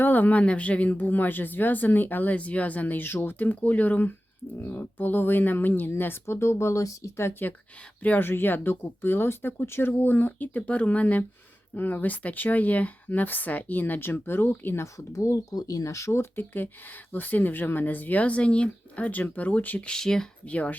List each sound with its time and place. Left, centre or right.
0.0 s speech: left
8.0 s speech: left
15.1 s speech: left
16.3 s speech: left
19.9 s speech: centre
20.5 s speech: left